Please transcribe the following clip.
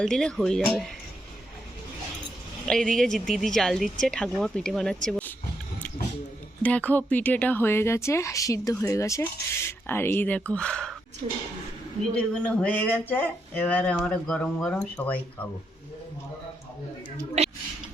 দিলে হয়ে যাবে। আর এদিকে দিদি জাল দিচ্ছে, ঠাকুমা পিঠে বানাচ্ছে। দেখো পিঠেটা হয়ে গেছে, সিদ্ধ হয়ে গেছে। আর এই দেখো পিঠেগুলো হয়ে গেছে, এবারে আমরা গরম গরম সবাই খাবো।